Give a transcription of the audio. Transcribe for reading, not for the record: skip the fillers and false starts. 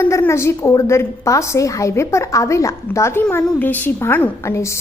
બંદર નજીક ઓડદર પાસે હાઈવે પર આવેલા દાદીમાનું દેશી ભાણું અને